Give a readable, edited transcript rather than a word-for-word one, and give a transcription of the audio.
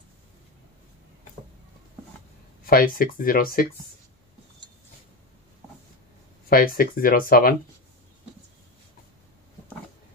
5606, 5607.